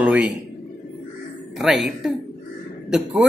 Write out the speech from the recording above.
Following. Write the.